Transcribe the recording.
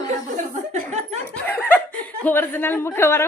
Original ಮುಖ ಹೊರ.